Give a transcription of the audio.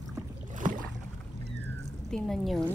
Tingnan nyo.